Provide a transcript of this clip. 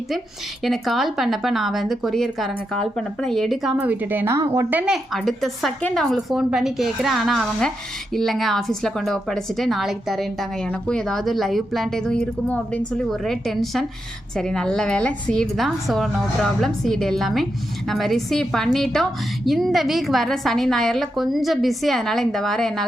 எனக்கு கால் பண்ணப்போ நான் வந்து கொரியர்காரங்க கால் பண்ணப்போ நான் எடுக்காமல் விட்டுட்டேன்னா உடனே அடுத்த செகண்ட் அவங்களுக்கு ஃபோன் பண்ணி கேட்குறேன். ஆனால் அவங்க இல்லைங்க ஆஃபீஸில் கொண்டு ஒப்படைச்சிட்டு நாளைக்கு தரேன்ட்டாங்க. எனக்கும் ஏதாவது லைவ் பிளான்ட் எதுவும் இருக்குமோ அப்படின்னு சொல்லி ஒரே டென்ஷன். சரி, நல்ல வேலை சீடு தான். So no problem, seed எல்லாமே நம்ம ரிசீவ் பண்ணிட்டோம். இந்த வீக் வர்ற சனி ஞாயிறில் கொஞ்சம் பிஸி, அதனால் இந்த வாரம் என்னால்.